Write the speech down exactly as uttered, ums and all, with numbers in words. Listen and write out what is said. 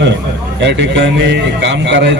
या ठिकाणी काम करायचं.